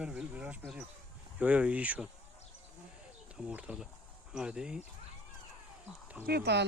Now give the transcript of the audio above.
Viraj veriyor. Yo yo, iyi şu an. Tam ortada. Hadi. Tamam. Bir.